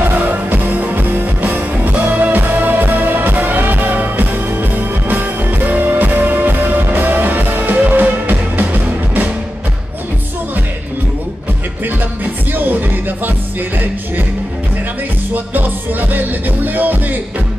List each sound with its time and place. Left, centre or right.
0.1 s music: right
15.3 s music: right